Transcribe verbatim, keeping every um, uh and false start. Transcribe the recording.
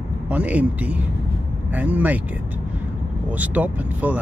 On empty and make it, or stop and fill.